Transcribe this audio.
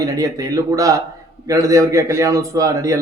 ನಡೆಯುತ್ತೆ. ಎಲ್ಲೂ ಕೂಡ ಗರುಡ ದೇವರಿಗೆ ಕಲ್ಯಾಣೋತ್ಸವ ನಡೆಯಲ್ಲ.